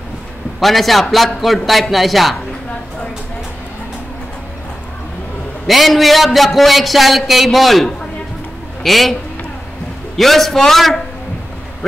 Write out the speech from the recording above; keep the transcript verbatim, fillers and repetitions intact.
Paano siya? Flat cord type na siya. Then we have the coaxial cable. Okay? Used for